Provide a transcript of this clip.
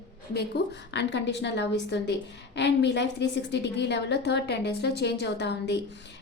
మీకు unconditional love ఇస్తుంది. And me life 360 degree లెవెల్లో థర్డ్ 10 డేస్లో చేంజ్ అవుతూ ఉంది.